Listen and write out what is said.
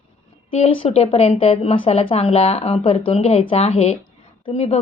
तेल सुटेपर्यंत मसाला चांगला परतून घ्यायचा आहे. तुम्ही.